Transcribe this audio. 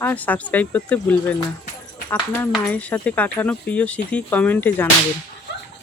আর subscribe করতে ভুলবেন না। আপনার মায়ের সাথে কাটানো প্রিয় স্মৃতি কমেন্টে জানাবেন।